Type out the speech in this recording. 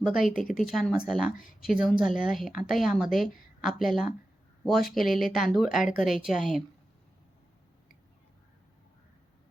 बघा इथे किती छान मसाला शिजवून झालेला आहे. आता यामध्ये आपल्याला वॉश केलेले तांदूळ ॲड करायचे आहे.